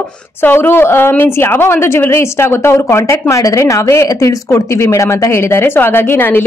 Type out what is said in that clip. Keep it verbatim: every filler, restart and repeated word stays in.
So ಅವರು means ಯಾವ ಒಂದು ಜ್ಯುವೆಲರಿ ಇಷ್ಟ ಆಗುತ್ತೋ ಅವ್ರು ಕಾಂಟ್ಯಾಕ್ಟ್ ಮಾಡಿದ್ರೆ ನಾವೇ ತಿಳಿಸ್ಕೊಡ್ತೀವಿ ಮೇಡಮ್ ಅಂತ ಹೇಳಿದ್ದಾರೆ. ಸೊ ಹಾಗಾಗಿ ನಾನಿಲ್ಲಿ.